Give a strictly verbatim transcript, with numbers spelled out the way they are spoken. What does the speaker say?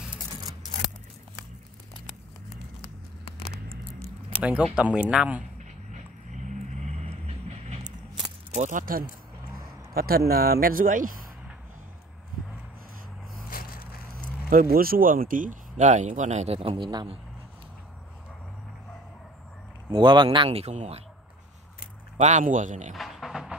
Hoành gốc tầm mười lăm. Có thoát thân. Thoát thân uh, mét rưỡi. Hơi búa xua một tí. Đây, những con này thì tầm mười lăm. Mùa bằng năng thì không hỏi. Ba mùa rồi này.